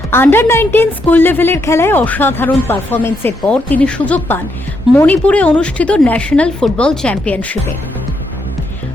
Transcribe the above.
Under-19 school লেভেলের খেলায় অসাধারণ পারফরমেন্সের পর তিনি সুযোগ পান মণিপুরে অনুষ্ঠিত ন্যাশনাল ফুটবল চ্যাম্পিয়নশিপে।